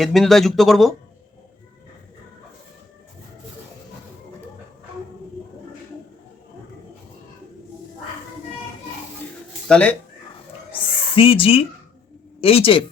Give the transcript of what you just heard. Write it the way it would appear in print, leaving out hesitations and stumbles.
ছেদবিন্দুদ্বয় যুক্ত করব। তাহলে CGHF।